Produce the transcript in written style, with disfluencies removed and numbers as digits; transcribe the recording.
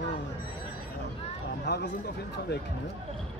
Ja, Armhaare sind auf jeden Fall weg, ne?